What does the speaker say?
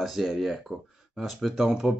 Serie, ecco. Mi aspettavo un po'